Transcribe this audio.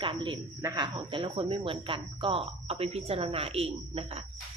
การเล่นนะคะ ของแต่ละคนไม่เหมือนกัน ก็เอาไปพิจารณาเองนะคะ